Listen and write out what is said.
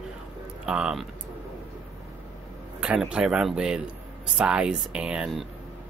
Kind of play around with size and